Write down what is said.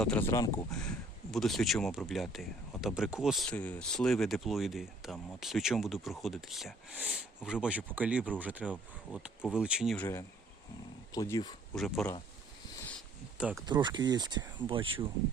Завтра зранку буду свічом обробляти. От абрикоси, сливи, диплоїди, там, от свічом буду проходитися. Вже бачу по калібру, вже треба, от по величині вже плодів вже пора. Так, трошки є, бачу.